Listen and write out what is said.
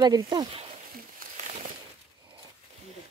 A gritar.